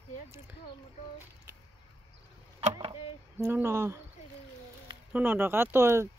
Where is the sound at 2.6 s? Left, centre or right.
Centre.